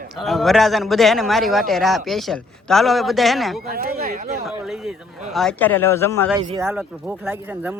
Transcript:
વરરાજાને બધા હે ને મારી વાટે રાહ સ્પેશિયલ. તો હાલો હવે બધા હે ને, હા, અત્યારે જમવા જાય છે. હાલો તો ભૂખ લાગી છે ને જમવા.